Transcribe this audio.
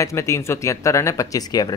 Match में 373 run है, 25 की एवरेज।